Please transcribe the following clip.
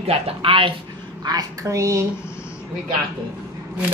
We got the ice cream. We got the, you